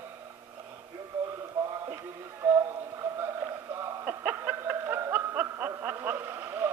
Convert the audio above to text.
He'll go to the box and get his ball and then come back and stop and pick up that ball. So the first one.